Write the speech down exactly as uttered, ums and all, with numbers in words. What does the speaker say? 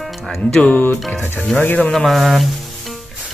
Lanjut, kita cari lagi teman-teman.